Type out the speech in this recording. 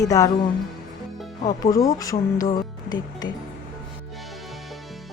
দারুণ, অপরূপ সুন্দর দেখতে।